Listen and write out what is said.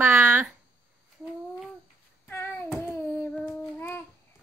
3.